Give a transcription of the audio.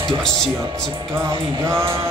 Dahsyat sekali guys.